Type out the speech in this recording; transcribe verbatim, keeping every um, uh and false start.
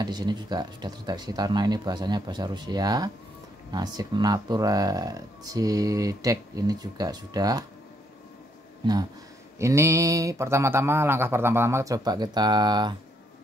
Di sini juga sudah terdeteksi karena ini bahasanya bahasa Rusia. Nah, signatur J D E C ini juga sudah. Nah, ini pertama-tama langkah pertama-tama coba kita.